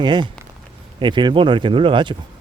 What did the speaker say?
예, 비밀번호 이렇게 눌러 가지고.